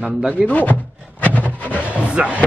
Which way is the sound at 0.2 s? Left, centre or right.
Right.